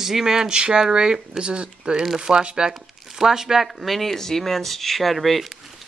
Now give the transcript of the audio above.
Z-Man Chatterbait. This is in the Flashback Mini Z-Man's Chatterbait.